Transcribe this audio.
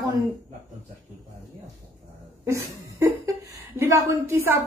Konn. L ap tann sa k prepare a, fò pa. Li pa konn kisa.